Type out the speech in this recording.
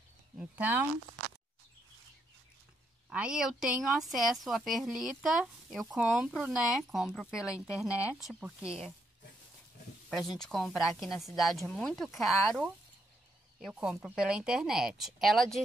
Então, aí eu tenho acesso à perlita, eu compro, né? Compro pela internet, porque pra gente comprar aqui na cidade é muito caro. Eu compro pela internet. Ela de